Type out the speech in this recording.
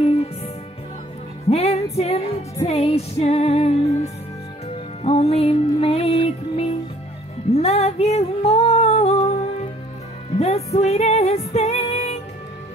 And temptations only make me love you more. The sweetest thing.